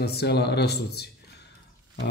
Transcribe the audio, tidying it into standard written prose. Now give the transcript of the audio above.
Sela Rsovci.